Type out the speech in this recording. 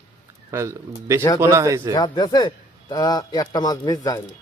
মানে বেশি পোনা হয়েছে। যা দেশে তা একটা মাছ মিস যায়নি।